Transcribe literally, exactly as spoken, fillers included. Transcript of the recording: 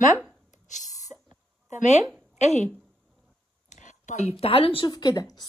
تمام؟ تمام اهي. طيب تعالوا نشوف كده.